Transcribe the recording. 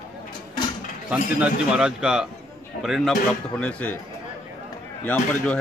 शांतिनाथ जी महाराज का प्रेरणा प्राप्त होने से यहाँ पर जो है।